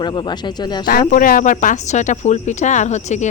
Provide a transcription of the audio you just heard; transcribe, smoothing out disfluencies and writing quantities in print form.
আবার বাসায় চলে আসলাম। তারপরে আবার 5-6টা ফুল পিঠা আর হচ্ছে গিয়ে।